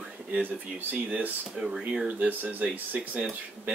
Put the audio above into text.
Is if you see this over here, this is a 6-inch.